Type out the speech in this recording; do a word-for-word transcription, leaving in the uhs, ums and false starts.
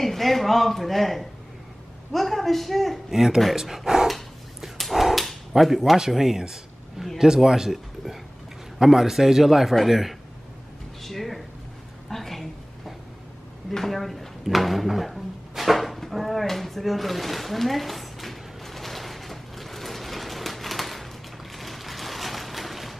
They wrong for that. What kind of shit? Anthrax. Wipe it. Wash your hands. Yeah. Just wash it. I might have saved your life right there. Sure. Okay. Did we already? Yeah. That one. All right. So we'll go with this one next.